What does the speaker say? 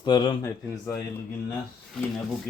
Dostlarım, hepinize hayırlı günler. Yine bugün.